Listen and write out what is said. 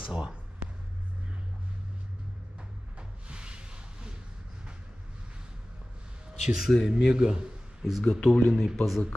Часы Омега, изготовленные по заказу.